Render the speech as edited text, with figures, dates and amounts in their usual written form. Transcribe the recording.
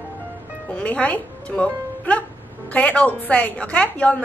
ពងនេះហើយច្រមុះភ្លឹបឃើញដូរផ្សេង OK យល់។